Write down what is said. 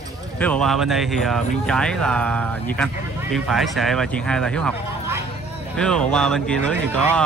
Phía bộ ba bên đây thì bên trái là Việt Anh, bên phải Sệ và chuyền hai là Hiếu Học. Phía bộ ba bên kia lưới thì có.